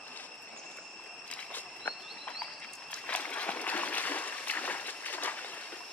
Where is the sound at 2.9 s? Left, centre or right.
Left.